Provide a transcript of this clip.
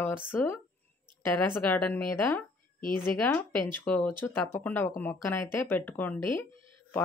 Flowers terrace garden మీద ఈజీగా పెంచుకోవచ్చు. తప్పకుండా ఒక మొక్కనైతే పెట్టుకోండి.